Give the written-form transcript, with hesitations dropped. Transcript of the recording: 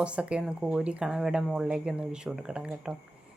സോസൊക്കെ ഒന്ന് കോരി കണവയുടെ മുകളിലേക്കൊന്ന് ഒഴിച്ചു കൊടുക്കണം കേട്ടോ.